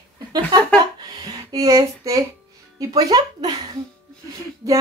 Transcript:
Y pues ya.